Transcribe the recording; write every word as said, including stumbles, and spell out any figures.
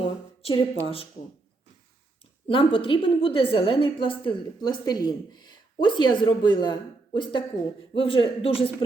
Черепашку. Нам потрібен буде зелений пластилін. Ось я зробила ось таку, ви вже дуже.